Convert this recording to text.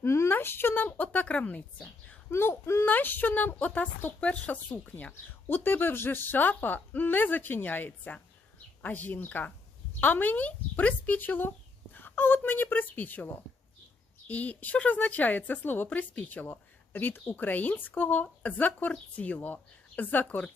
Нащо нам ота крамниця? Ну, нащо нам ота 101-ша сукня? У тебе вже шафа не зачиняється. А жінка: а мені приспічило. А от мені приспічило. І що ж означає це слово "приспічило"? Від українського "закортіло". Закортіло.